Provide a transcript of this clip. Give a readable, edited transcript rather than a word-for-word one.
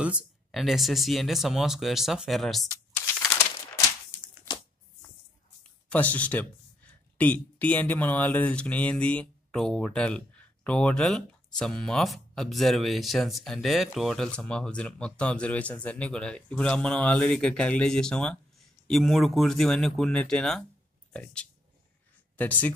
And SSE అంటే sum of squares of errors. First step T. T అంటే మనం already తెలుసుకునే ఏంది? Total sum of observations అంటే total sum of మొత్తం అబ్జర్వేషన్స్ అన్నీ కూడా. ఇప్పుడు మనం ఆల్రెడీ ఇక్కడ క్యాలిక్యులేట్ చేసినామా? ఈ మూడు కూడితే ఇవన్నీ కూడినట్టేనా? రైట్. 36.